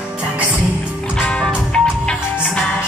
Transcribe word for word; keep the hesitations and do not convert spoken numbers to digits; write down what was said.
Такси. Знаешь.